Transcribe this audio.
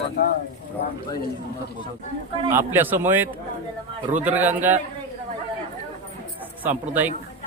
आपल्या समवेत रुद्रगंगा सांप्रदायिक.